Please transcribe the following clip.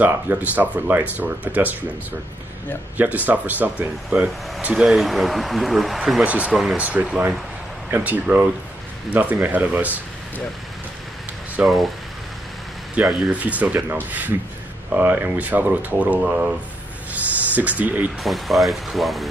You have to stop for lights or pedestrians, or you have to stop for something. But today, we're pretty much just going in a straight line, empty road, nothing ahead of us. So, yeah, your feet still get numb. And we traveled a total of 68.5 kilometers.